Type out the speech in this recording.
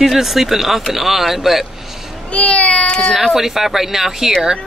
She's been sleeping off and on, but it's 9:45 right now here.